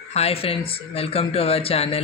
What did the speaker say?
Hi friends, welcome to our channel.